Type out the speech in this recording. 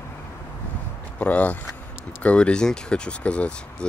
Про боковые резинки хочу сказать.